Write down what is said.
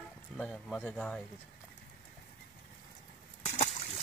দেখেন মাছের ঘা হয়ে গেছে।